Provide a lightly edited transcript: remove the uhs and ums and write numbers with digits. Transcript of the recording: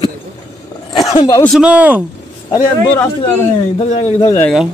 बाबू सुनो, अरे यार दो रास्ते जा रहे हैं, इधर जाएगा इधर जाएगा।